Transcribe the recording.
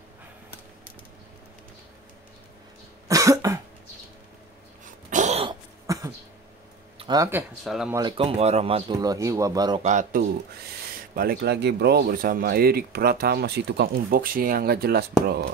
Oke, assalamualaikum warahmatullahi wabarakatuh. Balik lagi bro bersama Erik Pratama, si tukang unboxing yang gak jelas bro.